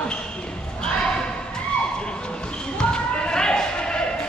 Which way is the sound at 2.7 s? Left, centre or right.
Left.